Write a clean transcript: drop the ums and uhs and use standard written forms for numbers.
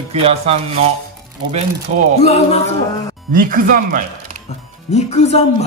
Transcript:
肉屋さんのお弁当。うわ、うまそう。肉三昧。肉三昧。